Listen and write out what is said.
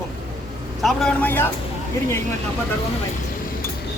சாப்பிட வேணுமா ஐயா? இருங்க, இவங்க இந்த அம்மா தருவாங்க, வாங்கி.